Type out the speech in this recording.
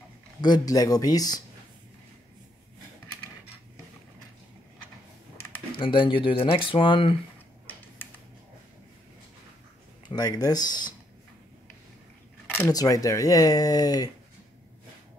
Good Lego piece. And then you do the next one like this. And it's right there. Yay!